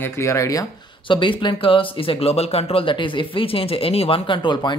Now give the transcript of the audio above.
A clear idea. So B-spline curves is a global control, that is, if we change any one control point,